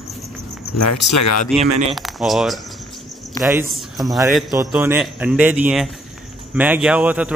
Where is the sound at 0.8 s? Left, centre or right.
Left.